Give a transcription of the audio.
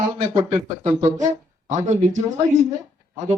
ಚಾಲನೆ ಕೊಟ್ಟಿರ್ತಕ್ಕಂಥದ್ದು. ಅದು ನಿಜವಾಗಿ ಅದು.